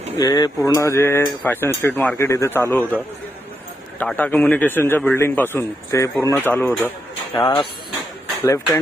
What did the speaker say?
हे पूर्ण जे fashion street market इथे चालू होतं, टाटा कम्युनिकेशनच्या बिल्डिंगपासून ते पूर्ण चालू होतं. ह्या लेफ्ट हँड.